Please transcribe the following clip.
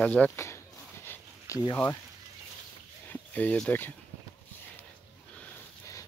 যাক কি হয়। এই যে দেখেন।